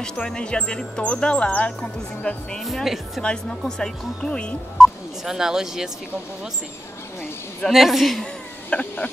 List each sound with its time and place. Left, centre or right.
0.3 s speech: centre
2.6 s a man's voice: centre
3.2 s speech: centre
4.7 s speech: centre
7.7 s a man's voice: centre
8.6 s speech: left